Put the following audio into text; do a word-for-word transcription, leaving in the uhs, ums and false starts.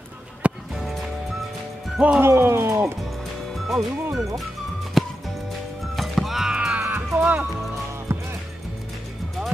와. 아, 왜 그러는 거야? 와.